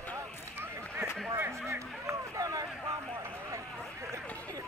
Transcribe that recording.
Down there at Walmart.